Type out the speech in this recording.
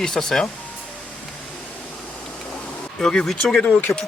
있었어요. 여기 위쪽에도 이렇게.